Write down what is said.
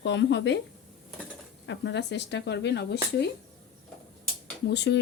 কম হবে। আপনারা চেষ্টা করবেন অবশ্যই। মুসুর।